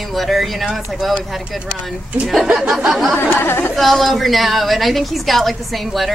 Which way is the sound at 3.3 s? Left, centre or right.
Left.